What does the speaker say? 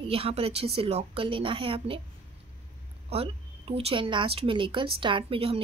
यहाँ पर अच्छे से लॉक कर लेना है आपने और 2 चैन लास्ट में लेकर स्टार्ट में जो हमने।